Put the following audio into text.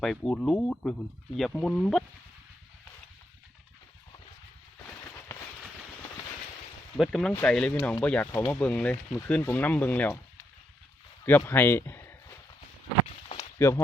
ไปอูดลูดไปพุ่นเหยียบมุนเบิด เบิดกำลังใจเลยพี่น้องบ่อยากเขามาเบิ่งเลยเมื่อคืนผมนำเบิ่งแล้ว เกือบไห้ เกือบ